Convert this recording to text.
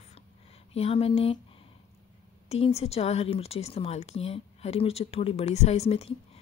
यहाँ मैंने 3 से 4 हरी मिर्चें इस्तेमाल की हैं। हरी मिर्चें थोड़ी बड़ी साइज़ में थी।